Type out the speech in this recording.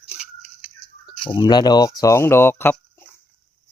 ผมละดอกสองดอกครับ